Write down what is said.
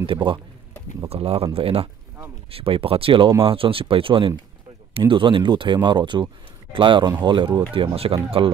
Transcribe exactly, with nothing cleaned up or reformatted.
Te bawk a va kal a kan va en a sipai pakhat chiah a lo awm a chuan sipai chuanin in duh chuan in lut thei a marawh chu tlaiah rawn haw leh ru a tia mahse kan kal.